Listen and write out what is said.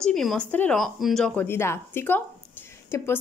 Oggi vi mostrerò un gioco didattico che può